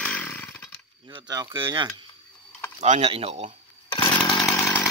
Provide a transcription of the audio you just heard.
Nước ra ok nhá. Bao nhạy nổ.